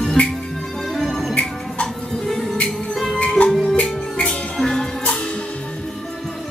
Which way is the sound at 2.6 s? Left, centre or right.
Centre.